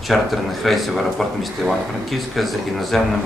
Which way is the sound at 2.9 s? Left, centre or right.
Centre.